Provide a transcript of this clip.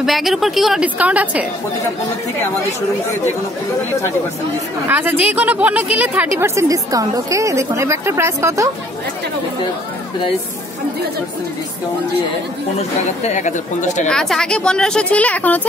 ব্যাগের উপর কি কোনো ডিসকাউন্ট আছে? প্রতিটা পণ্য থেকে আমাদের শোরুম থেকে যে কোনো পণ্য কিনলে 30% ডিসকাউন্ট। আচ্ছা, যে কোনো পণ্য কিনলে 30% ডিসকাউন্ট। ওকে, দেখুন এই ব্যাগটার প্রাইস কত? প্রাইস 30% ডিসকাউন্ট দিয়ে 1500 টাকাতে 1050 টাকা। আচ্ছা, আগে 1500 ছিল, এখন হচ্ছে